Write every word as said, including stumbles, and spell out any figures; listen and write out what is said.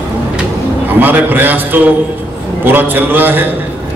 हमारे प्रयास तो पूरा चल रहा है।